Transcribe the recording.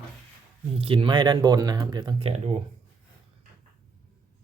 มีกลิ่นไหม้ด้านบนนะครับ เดี๋ยวต้องแกะดู